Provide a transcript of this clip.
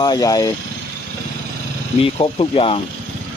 ใหญ่ มีครบทุกอย่าง